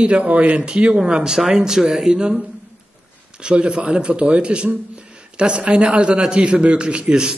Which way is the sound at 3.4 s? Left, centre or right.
Centre.